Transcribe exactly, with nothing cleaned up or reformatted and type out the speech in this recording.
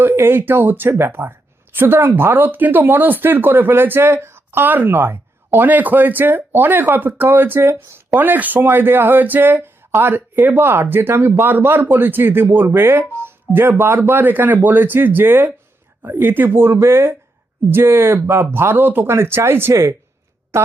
এইটা হচ্ছে ব্যাপার। সুতরাং ভারত কিন্তু মনস্থির করে ফেলেছে, আর নয়, অনেক হয়েছে, অনেক অপেক্ষা হয়েছে, অনেক সময় দেয়া হয়েছে। আর এবার যেটা আমি বারবার বলেছি ইতিপূর্বে, যে বারবার এখানে বলেছি যে ইতিপূর্বে যে ভারত ওখানে চাইছে।